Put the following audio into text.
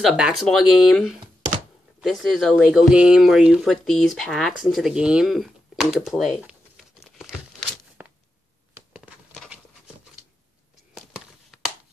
Is a basketball game. This is a Lego game where you put these packs into the game and you can play.